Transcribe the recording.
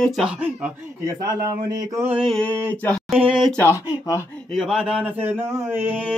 ఇక సాలాము నీకు ఇక బాధాన శరణు.